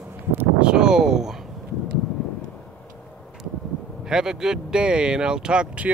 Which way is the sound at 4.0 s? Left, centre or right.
Centre.